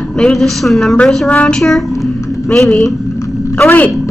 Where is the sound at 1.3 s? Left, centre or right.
Centre.